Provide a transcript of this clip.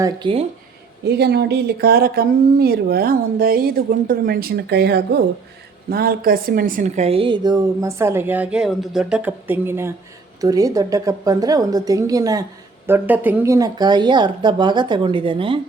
ಹಾಕಿ. ಈಗ ನೋಡಿ, ಇಲ್ಲಿ ಖಾರ ಕಮ್ಮಿ ಇರುವ ಒಂದು 5 ಗುಂಟೂರು ಮೆಣಸಿನಕಾಯಿ ಹಾಗೂ 4 ಹಸಿಮೆಣಸಿನಕಾಯಿ ಇದು ಮಸಾಲೆಗೆ. ಹಾಗೆ ಒಂದು ದೊಡ್ಡ ಕಪ್ ತೆಂಗಿನ ತುರಿ, ದೊಡ್ಡ ಕಪ್ ಅಂದರೆ ಒಂದು ದೊಡ್ಡ ತೆಂಗಿನಕಾಯಿಯ ಅರ್ಧ ಭಾಗ ತಗೊಂಡಿದ್ದೇನೆ.